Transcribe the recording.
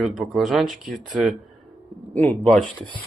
От баклажанчики, це, ну, бачите.